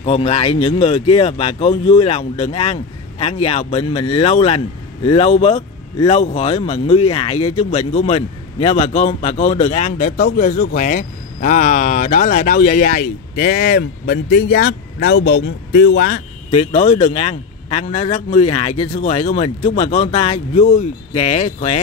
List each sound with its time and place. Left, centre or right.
0.0 s a man's voice: left
16.4 s a man's voice: left